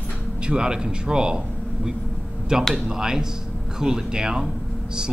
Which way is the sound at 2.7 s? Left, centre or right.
Centre.